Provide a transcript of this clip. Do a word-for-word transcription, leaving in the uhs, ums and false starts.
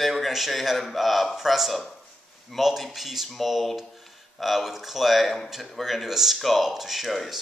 Today we're going to show you how to uh, press a multi-piece mold uh, with clay, and we're going to do a skull to show you.